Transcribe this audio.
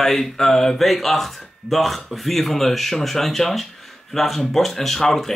Bij week 8, dag 4 van de Summer Strength Challenge. Vandaag is een borst- en schoudertraining.